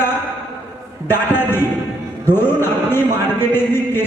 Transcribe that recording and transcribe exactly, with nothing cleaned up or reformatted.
Data দিই। ধরুন আপনি মার্কেটে যদি।